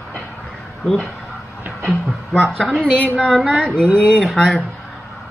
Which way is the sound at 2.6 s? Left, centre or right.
Centre.